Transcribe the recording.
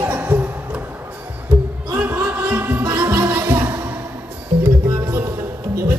ตอนพาไป พาไปอะไรอ่ะ เดี๋ยวไปพาไปต้นคันเดี๋ยวไป